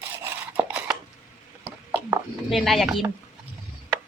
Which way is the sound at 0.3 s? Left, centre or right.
Centre.